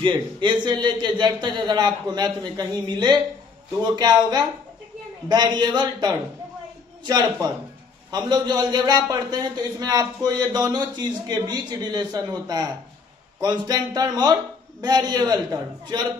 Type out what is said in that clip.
ए से लेके जेड तक अगर आपको मैथ में कहीं मिले तो वो क्या होगा? वेरिएबल टर्म, चर पद। हम लोग जो अलजेब्रा पढ़ते हैं तो इसमें आपको ये दोनों चीज के बीच रिलेशन होता है, कांस्टेंट टर्म और वेरिएबल टर्म, चर।